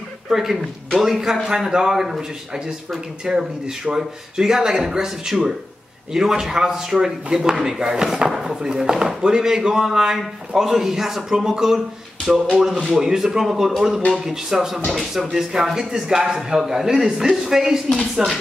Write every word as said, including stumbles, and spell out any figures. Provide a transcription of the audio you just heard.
Freaking bully cut kind of dog, and which is, I just freaking terribly destroyed. So you got like an aggressive chewer. And you don't want your house destroyed, get Bullymate, guys. Hopefully there's Bullymate, go online. Also, he has a promo code, so Odin the Bull. Use the promo code Odin the Bull, get yourself something, get yourself a discount. Get this guy some help, guys. Look at this. This face needs some.